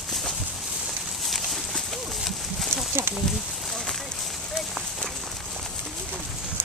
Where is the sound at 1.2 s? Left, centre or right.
Centre.